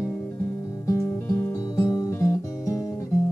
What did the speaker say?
(no speech)